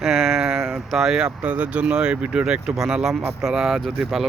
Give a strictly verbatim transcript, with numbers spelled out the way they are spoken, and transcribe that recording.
তাই আপনাদের জন্য এই ভিডিওটা একটু বানালাম। আপনারা যদি ভালো।